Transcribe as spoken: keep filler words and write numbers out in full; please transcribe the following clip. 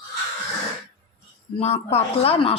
না পাতলা না।